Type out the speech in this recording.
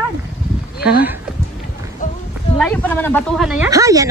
Ha? Layo pa naman ang batuhan na yan. Ha, yan.